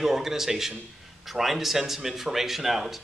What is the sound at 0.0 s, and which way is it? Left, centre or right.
A man's voice, centre.